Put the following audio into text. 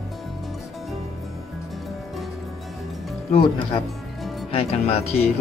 รูดนะครับ ให้กันมาที่